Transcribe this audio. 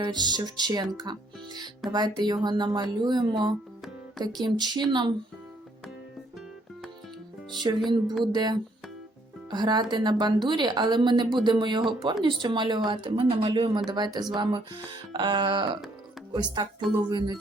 Шевченка. Давайте його намалюємо таким чином, що він буде грати на бандурі, але ми не будемо його повністю малювати. Ми намалюємо, давайте з вами ось так половину.